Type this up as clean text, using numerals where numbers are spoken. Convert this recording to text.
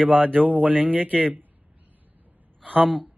के बाद जो बोलेंगे कि हम।